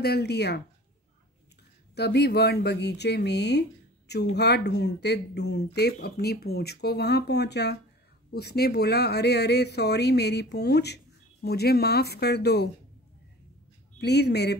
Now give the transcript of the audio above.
बदल दिया। तभी वन बगीचे में चूहा ढूंढते ढूंढते अपनी पूंछ को वहाँ पहुँचा। उसने बोला, अरे अरे सॉरी मेरी पूंछ, मुझे माफ़ कर दो, प्लीज़ मेरे।